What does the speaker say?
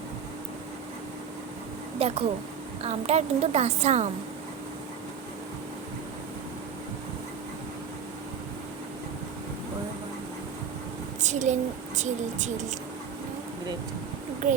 দেখো আমটা কিন্তু ডাঁসা আম। ছিলেন ছিল ছিল। গ্রেট। গ্রেট।